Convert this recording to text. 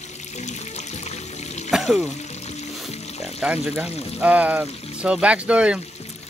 Damn, ganja got me. So backstory.